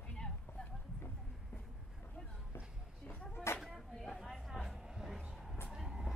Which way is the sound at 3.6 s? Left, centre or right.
Centre.